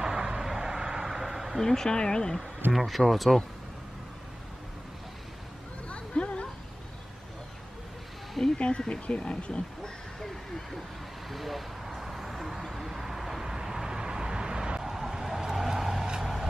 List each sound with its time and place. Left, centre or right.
0.0 s vehicle: right
0.4 s a sound: centre
1.6 s speech: centre
1.9 s speech: left
2.7 s speech: centre
5.9 s a sound: left
8.5 s a sound: left
9.0 s speech: left
11.2 s speech: centre
12.0 s vehicle: centre; by 14.8 s right
14.8 s vehicle: centre